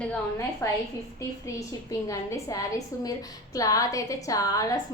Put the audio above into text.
గా ఉన్నాయి. 550 free shipping అండి. శారీస్ మీరు క్లాత్ అయితే చాలా.